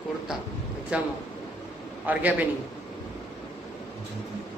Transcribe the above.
कुर्ता पजामा और क्या पहनेंगे? जूती।